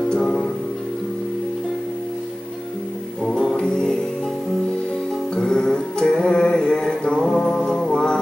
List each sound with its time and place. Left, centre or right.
0.2 s music: centre
3.5 s music: centre
5.3 s music: centre